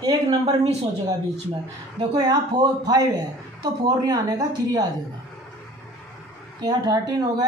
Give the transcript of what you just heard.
एक number miss हो जाएगा बीच में। देखो यहाँ 4 5 है तो 4 नहीं आने का, 3 आ जाएगा। तो यहाँ 13 हो गया।